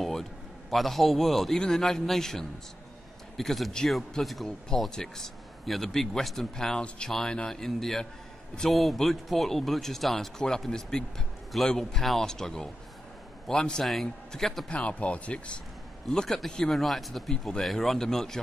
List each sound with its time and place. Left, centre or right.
0.0 s a sound: centre
1.6 s speech: centre
14.7 s speech: centre
16.1 s speech: centre